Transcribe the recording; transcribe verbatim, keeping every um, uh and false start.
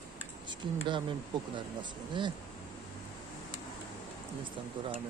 チキンラーメンっぽくなりますよね。インスタントラーメン。